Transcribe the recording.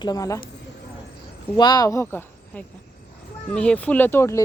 मला. वाव, हो का, आहे का? मी हे फुलं तोडले.